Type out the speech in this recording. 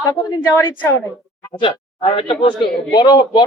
বা কোনোদিন যাওয়ার ইচ্ছাও নেই। আচ্ছা, আর একটা প্রশ্ন, বড় বড়।